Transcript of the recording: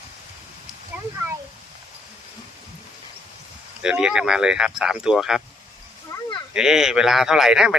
เดินเรียงกันมาเลยครับสามตัวครับ เอ๊ะเวลาเท่าไหร่นะ